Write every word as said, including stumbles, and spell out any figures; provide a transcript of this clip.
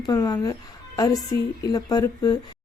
பண்ணுவாங்க. அரிசி இல்லை பருப்பு.